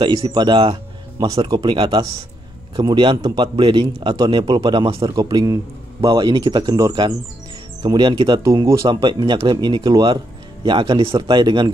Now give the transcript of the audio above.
Isi pada master kopling atas. Kemudian tempat bleeding atau nipple pada master kopling bawah ini kita kendorkan. Kemudian kita tunggu sampai minyak rem ini keluar yang akan disertai dengan.